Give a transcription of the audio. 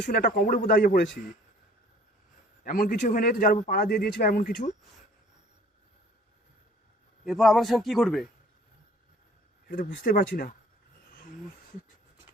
শুনে একটা কবরের উপর দাঁড়িয়ে পড়েছি। এমন কিছু ওখানে তো যার উপর পাড়া দিয়ে দিয়েছিল এমন কিছু। এরপর আমাদের সঙ্গে কি করবে? সেটা তো বুঝতে পারছি না।